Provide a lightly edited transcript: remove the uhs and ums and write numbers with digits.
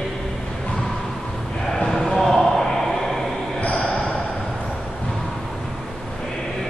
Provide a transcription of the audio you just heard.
Gather the ball, bring it to me. You got it. Bring it to